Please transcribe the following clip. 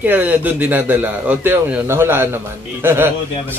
Kaya doon dinadala. O, tiyan nyo, nahulaan naman. Oo, dinadala.